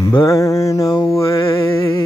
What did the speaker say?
Burn away.